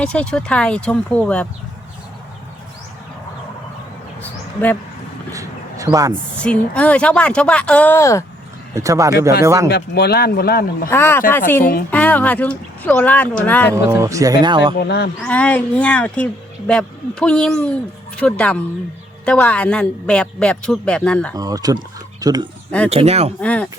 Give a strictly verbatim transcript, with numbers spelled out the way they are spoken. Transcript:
ไม่ใช่ชุดไทยชมพูแบบ แบบ ชาวบ้าน สินเออชาวบ้านชาวบ้านเออ ชาวบ้านหรือแบบในวัง แบบโบราณโบราณน่ะบ่ อ่าผ้าซินอ่าผ้าทุงโบราณโบราณ โอ้เสียให้เงาวะ โบราณ ไอ้เงาที่แบบผู้หญิงชุดดำแต่ว่าอันนั้นแบบแบบชุดแบบนั้นล่ะ อ๋อชุดชุด เออ แขนยาว เออ